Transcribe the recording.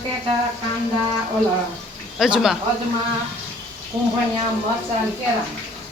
બટેટા, કાંદા, ઓલા અજમા. અજમા, કુંભણિયા, મરચાં, કેળા.